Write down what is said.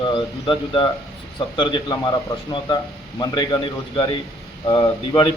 જુદા જુદા 17 જેટલા મારા પ્રશ્નો હતા. મનરેગાની રોજગારી, દિવાળી.